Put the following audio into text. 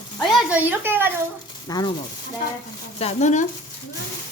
아니요, 저 이렇게 해가지고. 나눠 먹어. 네. 자, 너는?